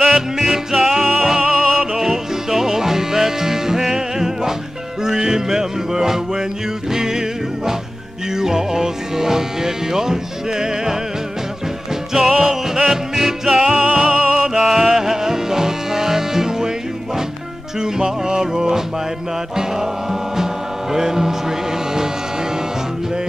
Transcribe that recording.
Let me down, oh, show me that you care. Remember when you give, you also get your share. Don't let me down, I have no time to wait. Tomorrow might not come when dreamers dream too late.